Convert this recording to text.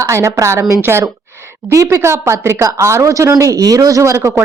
ఆయన ప్రారంభించారు. దీపికా పత్రిక ఆ రోజు నుండి ఈ రోజు వరకు కూడా.